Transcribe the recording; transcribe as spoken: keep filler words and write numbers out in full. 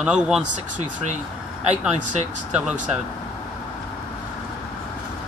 On oh one six three three, eight nine six, double oh seven.